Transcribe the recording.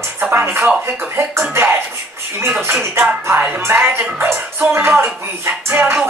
사방에서 힐끔힐끔 대지. 이미 정신이 다 팔려 매진. 손은 머리 위에 태양도.